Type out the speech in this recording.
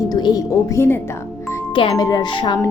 কিন্তু এই অভিনেতা ক্যামেরার সামনে।